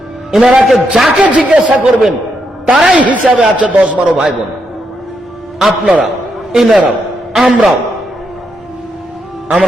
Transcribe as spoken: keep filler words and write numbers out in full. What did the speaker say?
এনারাকে যাকে জিজ্ঞাসা করবেন তারাই হিসাবে আছে দশ বারো ভাই বোন। আপনারা, এনারাও, আমরাও। আমরা।